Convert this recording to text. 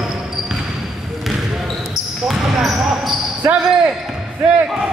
7, 6.